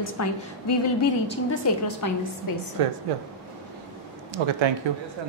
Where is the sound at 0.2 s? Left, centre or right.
Left.